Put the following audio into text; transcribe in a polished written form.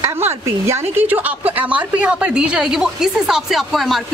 MRP, यानी कि जो आपको MRP यहाँ पर दी जाएगी वो इस हिसाब से आपको MRP।